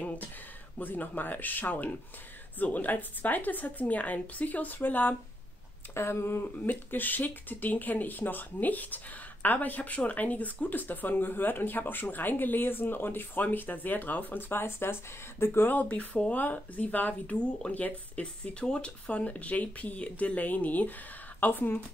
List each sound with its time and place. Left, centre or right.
0.7 s speech: left
5.9 s speech: left
15.7 s speech: left
17.4 s speech: left